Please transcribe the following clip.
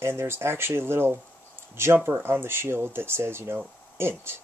And there's actually a little jumper on the shield that says, you know, int.